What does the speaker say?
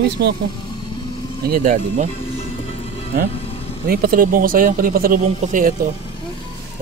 Miss mo ako. Ano yung daddy mo? Ha? Ano yung pasalubong ko sa'yo? Ano yung pasalubong ko sa'yo? Ito.